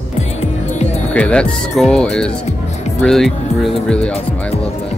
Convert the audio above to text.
Okay, that skull is really, really, really awesome. I love that.